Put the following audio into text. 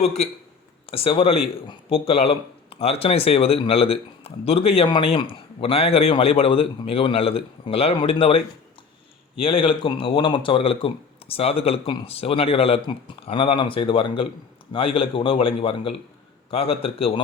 செவ்வரளி பூக்களாலும் அர்ச்சனை செய்வது நல்லது. துர்கை அம்மனையும் விநாயகரையும் வழிபடுவது மிகவும் நல்லது. உங்களால் முடிந்தவரை ஏழைகளுக்கும் ஊனமுற்றவர்களுக்கும் சாதுக்களுக்கும் சிவனடியார்களுக்கும் அன்னதானம் செய்து வாருங்கள். நாய்களுக்கு உணவு வழங்கி வாருங்கள். காகத்திற்கு உணவு.